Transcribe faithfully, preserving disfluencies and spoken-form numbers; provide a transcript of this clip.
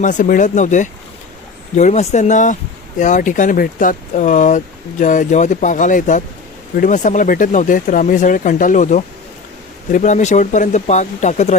मासे मिळत नव्हते. जेवढे मासे त्यांना या ठिकाणी भेटतात, अ, ज जेव्हा ते पाकाला येतात, तेवढे मासे आम्हाला भेटत नव्हते. तर आम्ही सगळे कंटाळलो होतो, तरी पण आम्ही शेवटपर्यंत पाक टाकत राहिलो.